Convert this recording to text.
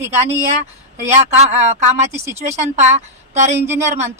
ठिकाणी या या कामाची सिच्युएशन पहा. तर इंजिनियर म्हणतो.